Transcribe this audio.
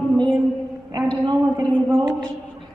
Me and Andy and Noel are getting involved.